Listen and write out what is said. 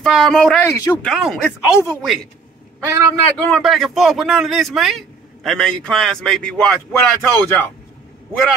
5 more days. You gone. It's over with. Man, I'm not going back and forth with none of this, man. Hey, man, your clients may be watching. What I told y'all. What I